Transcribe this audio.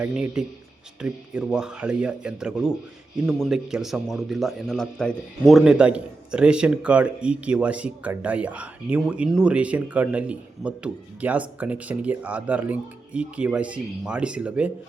Magnetic strip ಇರುವ ಹಳೆಯ ಯಂತ್ರಗಳು ಇನ್ನು ಮುಂದೆ ಕೆಲಸ ಮಾಡುವುದಿಲ್ಲ ಎನ್ನಲಾಗ್ತಾ ಇದೆ. ಮೂರನೇದಾಗಿ, ration card eKYC ಕಡ್ಡಾಯ. ನೀವು ಇನ್ನೂ ರೇಷನ್ ಕಾರ್ಡ್ನಲ್ಲಿ ಮತ್ತು ಗ್ಯಾಸ್ ಕನೆಕ್ಷನ್ಗೆ ಆಧಾರ್ ಲಿಂಕ್ eKYC ಮಾಡಿಸಿಲ್ಲವೇ?